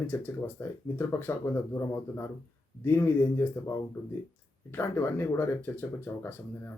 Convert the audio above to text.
చర్చకు వస్తాయి. మిత్రపక్షాలు కొంత దూరం అవుతున్నారు, దీని మీద ఏం చేస్తే బాగుంటుంది, ఇట్లాంటివన్నీ కూడా రేపు చర్చకు వచ్చే అవకాశం ఉంది. నేను.